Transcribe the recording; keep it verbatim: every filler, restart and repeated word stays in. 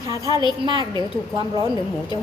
คะถ้าเล็กมากเดี๋ยวถูกความร้อนเดี๋ยวหมูจะ